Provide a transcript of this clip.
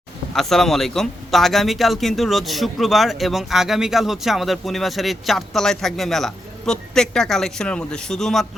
আসসালামু আলাইকুম। তো আগামীকাল কিন্তু রোজ শুক্রবার এবং আগামীকাল হচ্ছে আমাদের পূর্ণিমা শাড়ির চারতলায় থাকবে মেলা। প্রত্যেকটা কালেকশনের মধ্যে শুধুমাত্র।